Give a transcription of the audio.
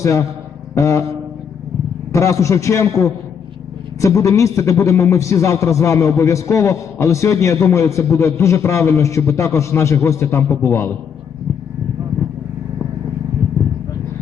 Тарасу Шевченку. Це буде місце, де будемо ми всі завтра з вами обов'язково, але сьогодні, я думаю, це буде дуже правильно, щоб також наші гості там побували.